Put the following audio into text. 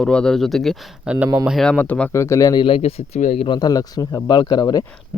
ಅವರು, ಅದರ ಜೊತೆಗೆ ನಮ್ಮ ಮಹಿಳಾ ಮತ್ತು ಮಕ್ಕಳ ಕಲ್ಯಾಣ ಇಲಾಖೆ ಸಚಿವೆಯಾಗಿರುವಂಥ ಲಕ್ಷ್ಮೀ ಹೆಬ್ಬಾಳ್ಕರ್ ಅವರೇ.